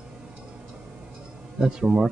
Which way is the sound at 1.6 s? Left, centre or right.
Centre.